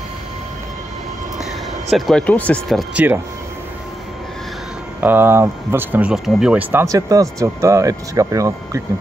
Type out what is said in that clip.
След което се стартира връзката между автомобила и станцията. За целта, ето сега, примерно, ако кликнем